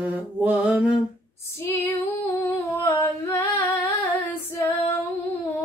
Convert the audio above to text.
ونفس وما سواها.